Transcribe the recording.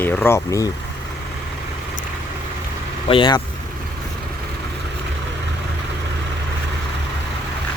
รอบนี้ ว่าไงครับ